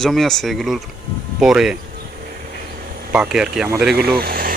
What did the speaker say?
জমি আছে এগুলোর পরে পাকে আর কি। আমাদের এগুলো।